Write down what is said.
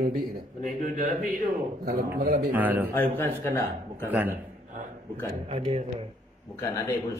Lebih ke? Mana itu dah lebih tu. Kalau lebih. Ah, tu. Oh, bukan Iskandar, bukan. Bukan. Bukan. Bukan. Ada apa? Bukan, ada pun.